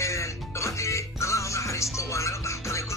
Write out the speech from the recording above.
Gabadhii, Allah u naxariisto, waa naga baxsaday.